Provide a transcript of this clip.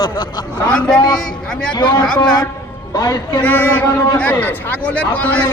Already আমি একবার ভাবলাম যে একটা ছাগলের গলায়।